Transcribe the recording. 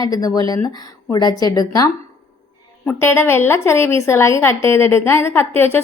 ഇതുപോലെ ഒന്ന് ഉടച്ചെടുക്കാം. മുട്ടയുടെ വെള്ള ചെറിയ പീസുകളാക്കി കട്ട് ചെയ്തെടുക്കാം. ഇത് കത്തി വെച്ചോ.